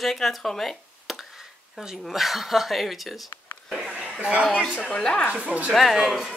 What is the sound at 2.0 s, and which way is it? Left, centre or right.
Speech, centre.